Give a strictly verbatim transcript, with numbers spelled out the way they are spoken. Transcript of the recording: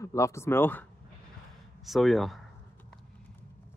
Love the smell. So yeah.